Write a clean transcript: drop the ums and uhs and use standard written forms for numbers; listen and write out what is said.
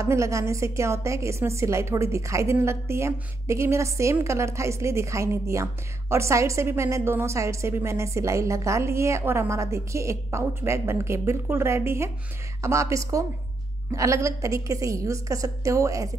में लगाने से क्या होता है कि इसमें सिलाई थोड़ी दिखाई देने लगती है, लेकिन मेरा सेम कलर था इसलिए दिखाई नहीं दिया। और साइड से भी मैंने, दोनों साइड से भी मैंने सिलाई लगा ली है और हमारा देखिए एक पाउच बैग बनके बिल्कुल रेडी है। अब आप इसको अलग अलग तरीके से यूज़ कर सकते हो, ऐसे।